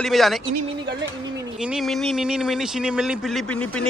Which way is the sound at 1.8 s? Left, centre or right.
Centre.